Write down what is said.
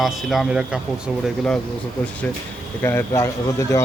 ছিলাম, এরা কাপড় চোপড় এগুলো গোসল করে শেষে এখানে রোদে দেওয়া।